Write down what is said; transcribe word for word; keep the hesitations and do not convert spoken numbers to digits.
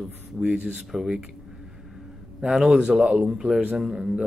Of wages per week. Now I know there's a lot of loan players in, and.